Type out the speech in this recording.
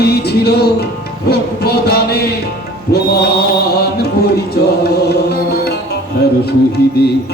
ছিল ভোট প্রদানে প্রমাণ পরিচয়। 13 শহীদে।